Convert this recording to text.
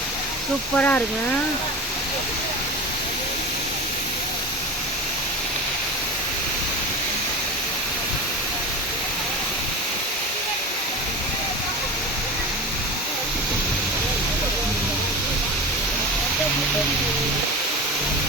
சூப்பராக இருக்கு.